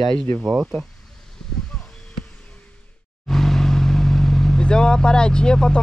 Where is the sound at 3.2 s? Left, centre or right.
Centre.